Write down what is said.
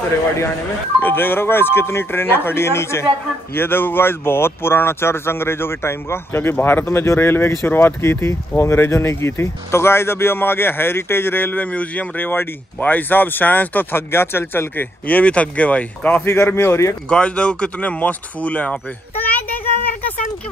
रेवाड़ी आने में। ये देख रहे हो गाइस कितनी ट्रेनें खड़ी है नीचे। ये देखो गाइस बहुत पुराना चर्च अंग्रेजों के टाइम का, क्योंकि भारत में जो रेलवे की शुरुआत की थी वो अंग्रेजों ने की थी। तो गाइस अभी हम आ गए heritage railway museum Rewari. भाई साहब साइंस तो थक गया चल चल के, ये भी थक गए भाई, काफी गर्मी हो रही है। गाइस देखो कितने मस्त फूल है यहाँ पे। तो गाइस देखो मेरे को।